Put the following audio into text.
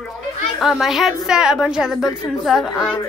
My headset, a bunch of other books and stuff.